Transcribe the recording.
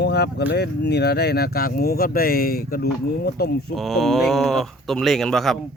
ครับก็เลยนี่ละได้หน้ากากหมูครับได้กระดูกหมูมาต้มซุปต้มเล้งครับ ต้มเล้งกันบ่ครับ ต้ม